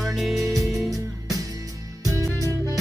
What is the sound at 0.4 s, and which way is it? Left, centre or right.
Music, right.